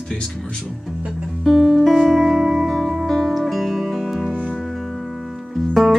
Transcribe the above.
Toothpaste commercial.